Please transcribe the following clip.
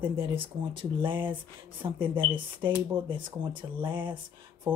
That is going to last, something that is stable, that's going to last for.